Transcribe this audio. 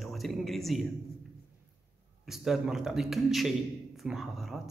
اللغة الإنجليزية. الأستاذ مرة تعطيه كل شيء في المحاضرات.